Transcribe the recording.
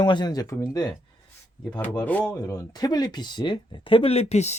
사용하시는 제품인데 이게 바로바로 이런 태블릿 PC, 네, 태블릿 PC.